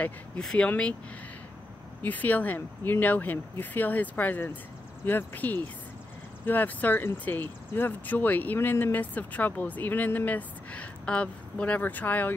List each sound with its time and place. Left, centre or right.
0.4 s speech: centre
2.0 s speech: left